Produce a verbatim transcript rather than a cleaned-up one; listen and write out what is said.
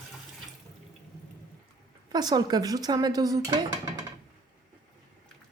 Fasolkę wrzucamy do zupy.